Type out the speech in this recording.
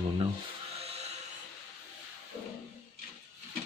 Màu nâu.